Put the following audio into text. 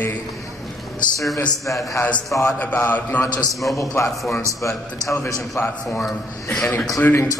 Service that has thought about not just mobile platforms, but the television platform, and including.